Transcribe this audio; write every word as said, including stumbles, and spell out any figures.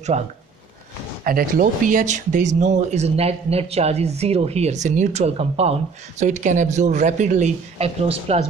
Drug. And at low pH, there is no is a net, net charge is zero here. It's a neutral compound, so it can absorb rapidly across plasma.